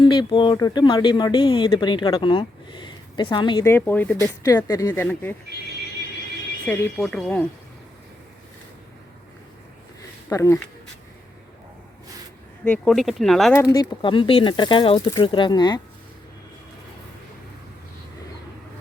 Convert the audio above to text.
கம்பி போட்டுட்டு மறுபடியும் மறுபடியும் இது பண்ணிட்டு கிடக்கணும். பேசாமல் இதே போயிட்டு பெஸ்ட்டு தெரிஞ்சுது எனக்கு. சரி போட்டுருவோம். பாருங்கள், இதே கொடி கட்டி நல்லா தான் இருந்து இப்போ கம்பி நட்டுறக்காக அவுத்துட்ருக்குறாங்க.